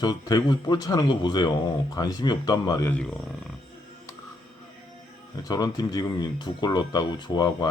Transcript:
저 대구 볼 차는 거 보세요. 관심이 없단 말이야 지금. 저런 팀 지금 두 골 넣었다고 좋아하고.